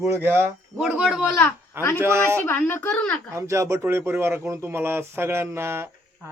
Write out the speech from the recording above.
गुळ घ्या. गोड गोड बोला आणि कोणाशी भांडणं करू नका. आमच्या बटोळे परिवाराकडून तुम्हाला सगळ्यांना.